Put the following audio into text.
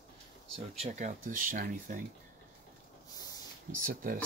So check out this shiny thing. Let's set that